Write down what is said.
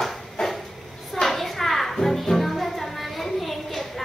สวัสดีค่ะ วันนี้น้องเบลจะมาเล่นเพลงเก็บ